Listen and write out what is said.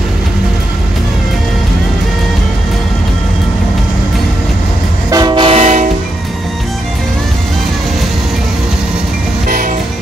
(no speech)